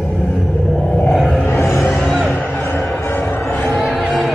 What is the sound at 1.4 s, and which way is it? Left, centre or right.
Music, left.